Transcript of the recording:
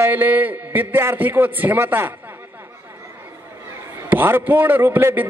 विद्यार्थीको क्षमता भरपूर्ण रूपले।